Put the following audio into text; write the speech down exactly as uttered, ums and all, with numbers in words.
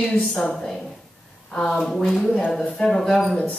Choose something. Um, when you have the federal government.